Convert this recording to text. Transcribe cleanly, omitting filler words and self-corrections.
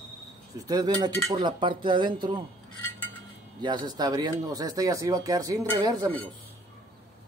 Si ustedes ven aquí por la parte de adentro, ya se está abriendo. O sea, este ya se iba a quedar sin reversa, amigos.